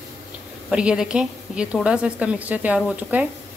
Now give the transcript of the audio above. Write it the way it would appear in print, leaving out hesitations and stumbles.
और ये देखें, ये थोड़ा सा इसका मिक्सचर तैयार हो चुका है।